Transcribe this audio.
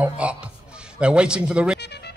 Up. They're waiting for the ring.